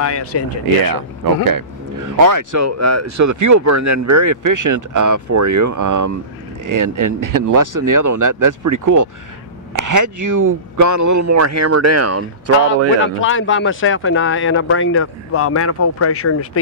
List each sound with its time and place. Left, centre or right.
0.0 s speech: left
1.5 s speech: right
13.2 s speech: left